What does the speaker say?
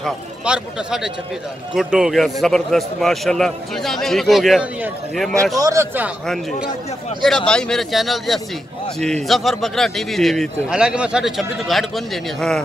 पर पुट्ठा 26,500। गुड हो गया, जबरदस्त माशाल्लाह, ठीक हो गया ये। और दसां। हाँ जी। जेड़ा भाई मेरे चैनल ते सी ज़फर बकरा टीवी ते, हालांकि मैं 26.5 तो घट कोई नहीं देनी।